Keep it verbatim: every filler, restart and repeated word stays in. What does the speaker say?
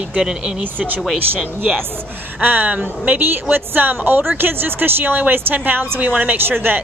Good in any situation. Yes. Um, maybe with some older kids, just 'cause she only weighs ten pounds, so we wanna make sure that